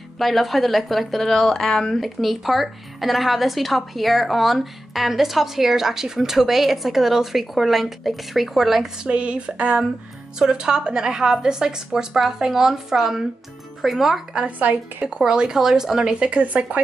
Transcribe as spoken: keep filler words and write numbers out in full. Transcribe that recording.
But I love how they look with like the little um like knee part. And then I have this wee top here on. Um, this top's here is actually from Toby. It's like a little three quarter length, like three quarter length sleeve um sort of top. And then I have this like sports bra thing on from Primark, and it's like the corally colours underneath it because it's like quite